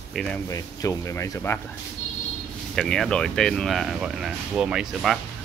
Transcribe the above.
Bên em về trùm về máy rửa bát rồi. Chẳng nhẽ đổi tên là gọi là vua máy rửa bát.